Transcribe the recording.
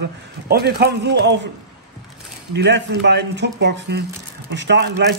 Und wir kommen so auf die letzten beiden Tuckboxen und starten gleich.